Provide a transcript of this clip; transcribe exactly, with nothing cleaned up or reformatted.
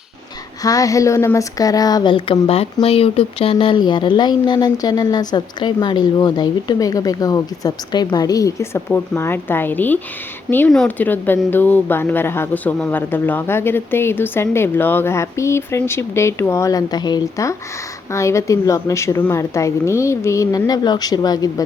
Hi, hello, ನಮಸ್ಕಾರ. Welcome back my YouTube channel. ಯಾರೆಲ್ಲ ಇನ್ನೂ ನನ್ನ ಚಾನಲ್ನ ಸಬ್ಸ್ಕ್ರೈಬ್ ಮಾಡಿಲ್ವೋ, ದಯವಿಟ್ಟು ಬೇಗ ಬೇಗ ಹೋಗಿ ಸಬ್ಸ್ಕ್ರೈಬ್ ಮಾಡಿ, ಹೀಗೆ ಸಪೋರ್ಟ್ ಮಾಡ್ತಾ ಇರಿ. ನೀವು ನೋಡ್ತಿರೋದು ಬಂದು ಭಾನುವಾರ ಹಾಗೂ ಸೋಮವಾರದ ವ್ಲಾಗ್ ಆಗಿರುತ್ತೆ. ಇದು Sunday vlog. Happy Friendship Day to all ಅಂತ ಹೇಳ್ತಾ ಆ, ಇವತ್ತಿನ ವ್ಲಾಗ್ನ ಶುರು ಮಾಡ್ತಾ ಇದ್ದೀನಿ. ವಿ ನನ್ನ ವ್ಲಾಗ್ ಶುರುವಾಗಿದ್ದು.